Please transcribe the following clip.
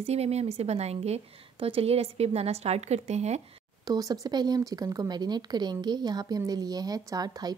Easy way में हम इसे बनाएंगे। तो चलिए रेसिपी बनाना स्टार्ट करते हैं। तो सबसे पहले हम चिकन को मैरिनेट करेंगे। यहाँ पे हमने लिए हैं 4 थाई।